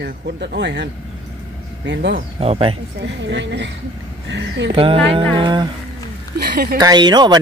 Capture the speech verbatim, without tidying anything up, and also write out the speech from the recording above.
คนต้นอ้อยหั่น แม่นบ่ เอาไป ใส่ให้น้อยนะ ปลา ไก่เนาะบัด